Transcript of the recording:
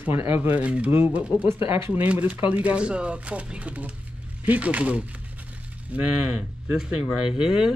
One ever in blue. What's the actual name of this color you got? It's called Peekaboo. Peekaboo. Man, this thing right here.